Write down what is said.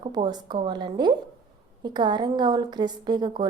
పోసుకోవాలండి. ఈ కారం గవ్వలు క్రిస్పీగా.